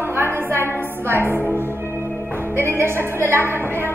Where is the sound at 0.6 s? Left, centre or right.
Left.